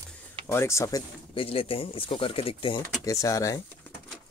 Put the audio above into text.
और एक सफ़ेद पेज लेते हैं, इसको करके देखते हैं कैसा आ रहा है।